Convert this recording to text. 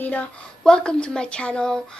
Welcome to my channel.